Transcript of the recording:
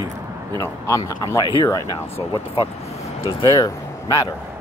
You know, I'm right here right now. So what the fuck does there matter?